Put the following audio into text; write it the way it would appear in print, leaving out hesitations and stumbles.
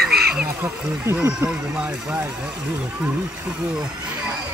Na kha khu sai ma ba lu ku ku.